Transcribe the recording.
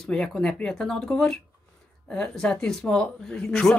Smo jako neprijatan odgovor. Zatim smo...